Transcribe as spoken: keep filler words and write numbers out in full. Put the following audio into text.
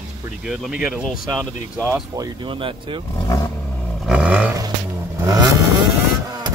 It's pretty good. Let me get a little sound of the exhaust while you're doing that too.